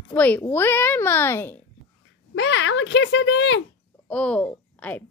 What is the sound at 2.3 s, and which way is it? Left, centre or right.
Speech, left.